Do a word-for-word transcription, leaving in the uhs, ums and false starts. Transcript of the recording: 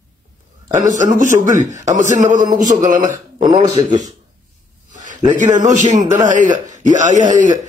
Nagu soo geli ama si nabada nagu soo gala annaga oo noola sheekayso, laakiin aan noo sheegin danahayaga iyo aayahayaga.